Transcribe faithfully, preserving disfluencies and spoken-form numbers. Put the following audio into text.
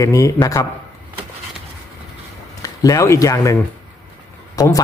ณนี้นะครับ แล้วอีกอย่างหนึ่ง ผมฝัน